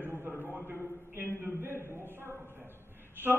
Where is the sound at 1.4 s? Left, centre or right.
Right.